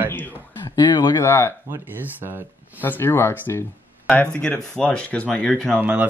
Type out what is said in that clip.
Ew, look at that. What is that? That's earwax, dude. I have to get it flushed because my ear canal on my left